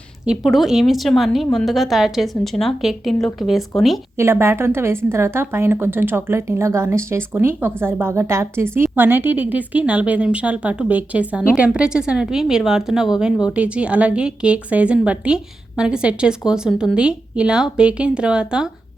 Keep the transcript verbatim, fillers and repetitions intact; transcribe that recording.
ఇప్పుడు ఈ మిశ్రమాన్ని ముందుగా తయారు చేసి ఉంచిన కేక్ టిన్లోకి వేసుకొని ఇలా బ్యాటర్ అంతా వేసిన తర్వాత పైన కొంచెం చాక్లెట్ని ఇలా గార్నిష్ చేసుకుని ఒకసారి బాగా ట్యాప్ చేసి వన్ ఎయిటీ డిగ్రీస్కి నలభై ఐదు నిమిషాల పాటు బేక్ చేశాను. ఈ టెంపరేచర్స్ అనేటివి మీరు వాడుతున్న ఓవెన్ ఓటీజీ అలాగే కేక్ సైజుని బట్టి మనకి సెట్ చేసుకోవాల్సి ఉంటుంది. ఇలా బేక్ అయిన తర్వాత.